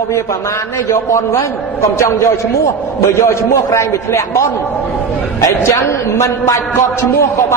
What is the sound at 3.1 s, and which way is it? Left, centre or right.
Mantra, left.